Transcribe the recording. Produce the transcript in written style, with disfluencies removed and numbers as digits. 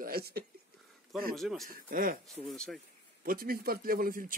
Τώρα μαζί είμαστε. Στο Βουδεσάκι. Πότε με έχει πάρει τηλέφωνο, φίλε;